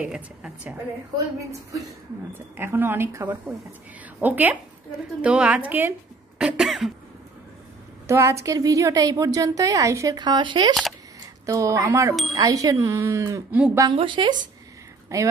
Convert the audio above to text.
গেছে। আচ্ছা, মানে হোল মিনস ফুল। আচ্ছা, এখনো অনেক খাবার পড়ে গেছে। ওকে, তো আজকের ভিডিওটা এই পর্যন্তই। আয়ুষের খাওয়া শেষ, তো আমার আয়ুষের মুখবাঙ্গ শেষ। এবার।